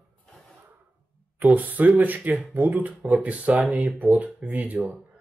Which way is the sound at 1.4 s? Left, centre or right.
Right.